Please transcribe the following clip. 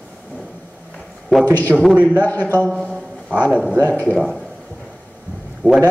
وفي الشهور اللاحقة على الذاكرة.